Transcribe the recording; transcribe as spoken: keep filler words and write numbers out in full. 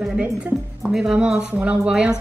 La bête. On met vraiment un fond. Là on voit rien.